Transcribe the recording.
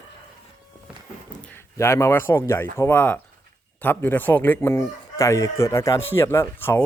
ย้ายมาไว้คอกใหญ่ เพราะว่า ทับอยู่ในคอกเล็กมันไก่เกิดอาการเครียดและเขา